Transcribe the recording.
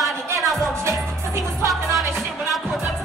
And I want checks, cause he was talking all that shit when I pulled up to